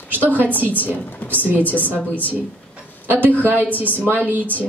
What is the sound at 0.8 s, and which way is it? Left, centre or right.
Speech, left.